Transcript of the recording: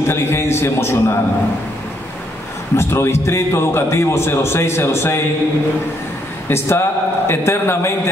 Inteligencia emocional. Nuestro distrito educativo 0606 está eternamente